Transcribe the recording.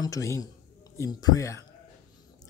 To Him in prayer.